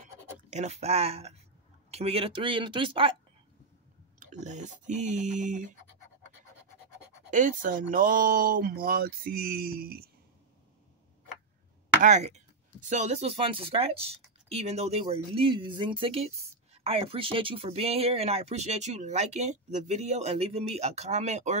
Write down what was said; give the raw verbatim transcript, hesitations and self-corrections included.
And a five. Can we get a three in the three spot? Let's see. It's a no multi. All right. So this was fun to scratch, even though they were losing tickets. I appreciate you for being here, and I appreciate you liking the video and leaving me a comment or